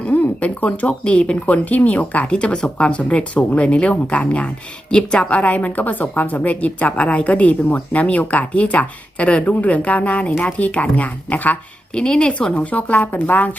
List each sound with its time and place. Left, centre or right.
0.0 s speech: left
11.9 s speech: centre; by 13.6 s left